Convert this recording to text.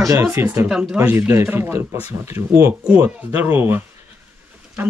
Да, фильтр. Там два Подожди, дай фильтр посмотрю. О, кот, здорово. Там.